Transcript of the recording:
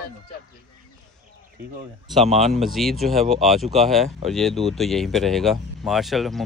ठीक हो गया। सामान मजीद जो है वो आ चुका है और ये दूध तो यहीं पे रहेगा। मार्शल।